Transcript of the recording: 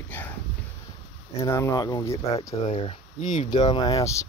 And I'm not going to get back to there. You dumbass.